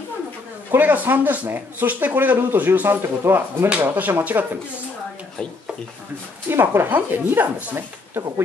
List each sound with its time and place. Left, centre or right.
0.7 s speech: right
6.5 s speech: right